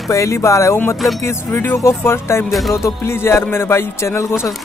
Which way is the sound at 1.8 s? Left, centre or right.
Left.